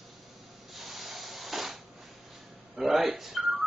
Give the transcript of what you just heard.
All right.